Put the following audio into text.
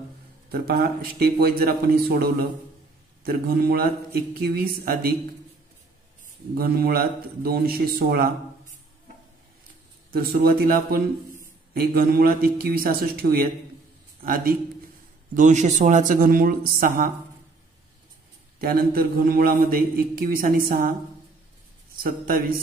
तर पहा, step wise जर आपण हे सोडवलं तर घनमुळात 21 अधिक घनमुळात 216. तर सुरुवातीला आपण हे घनमुळात 21 असंच ठेवूयात, अधिक 216चं घनमूळ 6, त्यानंतर घनमुळामध्ये 21 आणि 6 27.